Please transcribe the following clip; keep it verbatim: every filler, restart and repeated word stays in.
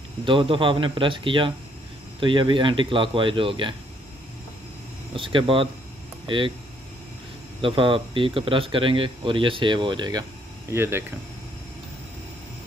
दो दफ़ा आपने प्रेस किया तो ये अभी एंटी क्लॉकवाइज हो गया। उसके बाद एक दफ़ा पी को प्रेस करेंगे और ये सेव हो जाएगा। ये देखें।